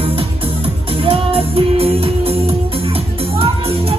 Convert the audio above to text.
Ready?